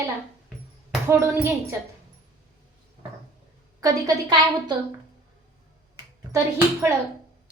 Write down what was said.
याला फोडून घ्यायच्यात. कधी कधी काय होतं तर ही फळं.